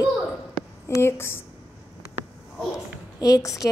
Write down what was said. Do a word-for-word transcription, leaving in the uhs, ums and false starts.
X. X.